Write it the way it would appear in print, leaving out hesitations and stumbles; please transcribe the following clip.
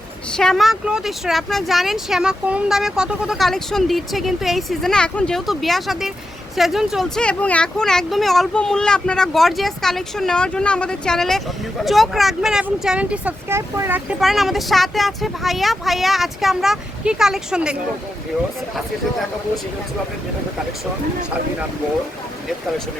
শ্যামা cloth store. আপনারা জানেন শ্যামা কম দামে কত কত কালেকশন দিচ্ছে কিন্তু এই সিজনে। এখন যেহেতু বিয়া শাদির সিজন চলছে এবং এখন একদমই অল্প মূল্যে আপনারা গর্জিয়াস কালেকশন নেওয়ার জন্য আমাদের চ্যানেলে চোখ রাখবেন এবং চ্যানেলটি সাবস্ক্রাইব করে রাখতে পারেন। আমাদের সাথে আছে ভাইয়া। ভাইয়া, আজকে আমরা কি কালেকশন দেখব? আজকে যে দেখাবো সেটা হচ্ছিল আপনার নেটের কালেকশন, 3.5 বড় নেট কালেকশন।